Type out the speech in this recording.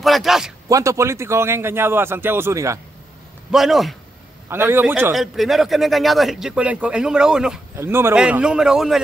Para atrás. ¿Cuántos políticos han engañado a Santiago Zúñiga? Bueno, ¿han habido muchos? El primero que me ha engañado es el chico, el número uno. El número uno. El número uno, el